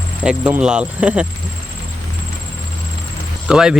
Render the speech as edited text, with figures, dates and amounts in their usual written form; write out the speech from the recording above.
একদম লাল। তো ভাই।